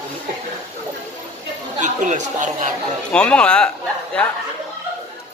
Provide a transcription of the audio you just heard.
Iku lho separuh harga. Ngomong lah, ya.